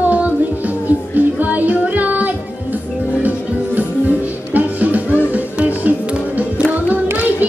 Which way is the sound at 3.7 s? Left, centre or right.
Right.